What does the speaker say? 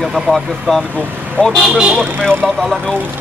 था पाकिस्तान को और पूरे मुल्क में अल्लाह ताला ने।